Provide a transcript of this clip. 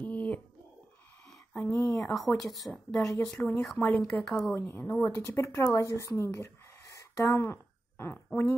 И они охотятся, даже если у них маленькая колония. Ну вот, и теперь про Лазиус Нигер. Там у